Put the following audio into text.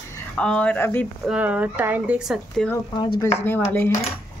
और अभी टाइम देख सकते हो, 5 बजने वाले हैं।